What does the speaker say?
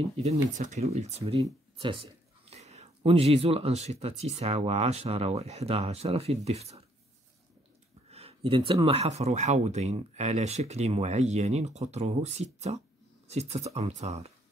إذا ننتقل إلى التمرين التاسع. أنجز الأنشطة 9 و10 و11 في الدفتر. إذا تم حفر حوض على شكل معين قطرة 6 أمتار.